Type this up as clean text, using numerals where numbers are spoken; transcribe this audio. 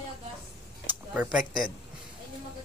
Perfected.